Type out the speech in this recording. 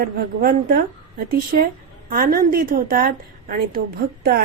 भगवंत अतिशय आनंदित होतात आणि तो भक्त.